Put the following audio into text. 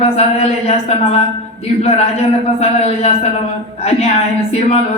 ప్రసాదాలే చేస్తున్నావా, దీంట్లో రాజేంద్ర ప్రసాదాలే చేస్తున్నావా అని ఆయన సినిమాలు.